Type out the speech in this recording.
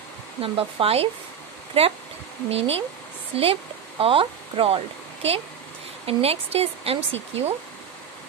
Number 5, crept meaning slipped or crawled. Okay, and next is MCQ.